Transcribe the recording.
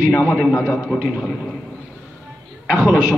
দিন আমাদের নাজাত কঠিন হবে। এখনো।